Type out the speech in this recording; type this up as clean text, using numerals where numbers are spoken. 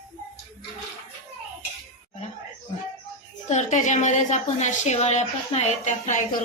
तर त्याच्यामध्येच आपण ह्या शेवाळ्या पण आहेत त्या फ्राय करून.